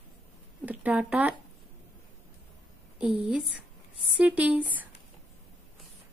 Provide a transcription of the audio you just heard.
The data is cities.